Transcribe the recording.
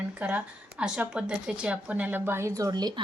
करा. अशा पद्धतीची आपण याला बाही जोडली.